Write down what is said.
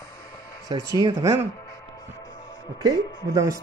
Certinho, tá vendo? Ok? Vou dar um